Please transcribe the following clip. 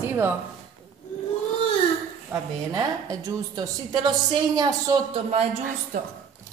Va bene, è giusto. Sì, te lo segna sotto, ma è giusto.